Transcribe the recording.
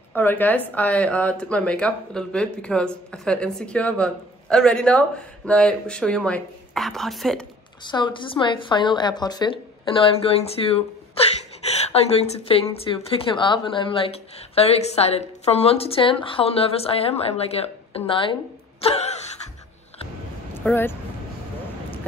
Alright guys, I did my makeup a little bit because I felt insecure, but I'm ready now. And I will show you my airport fit. So this is my final airport fit. And now I'm going to Ping to pick him up, and I'm like very excited. From 1 to 10, how nervous I am, I'm like a 9. Alright.